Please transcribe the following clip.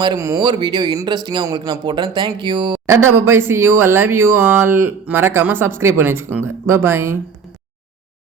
மாதிரி மோர் வீடியோ இன்ட்ரெஸ்டிங்காக உங்களுக்கு நான் போடுறேன். Thank you, tata, bye bye, see you, I love you all. மறக்காமல் சப்ஸ்கிரைப் பண்ணி வச்சுக்கோங்க. பாய்.